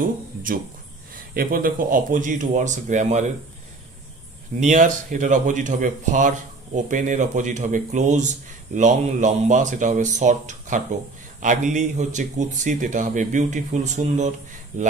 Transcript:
জুক। এরপর দেখো opposite words গ্রামারের। নিয়ার, এটার অপোজিট হবে ফার। ওপেনের অপোজিট হবে ক্লোজ। লং, লম্বা, সেটা হবে শর্ট, খাটো। আগলি হচ্ছে কুৎসিত, এটা হবে বিউটিফুল, সুন্দর।